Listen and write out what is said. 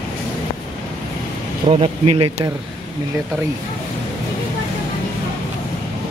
Produk militer.